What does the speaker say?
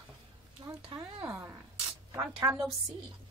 Long time. Long time no see.